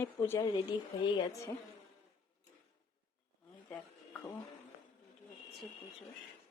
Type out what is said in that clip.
পূজা ready হয়ে গেছে, দেখো রেডি হচ্ছে পুজোর।